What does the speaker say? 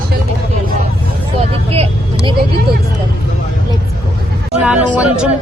So ಅದಕ್ಕೆ ಮನೆಗೆ ಹೋಗಿ ತೋರಿಸ್ತಾರೆ. ನಾನು ಒಂದು.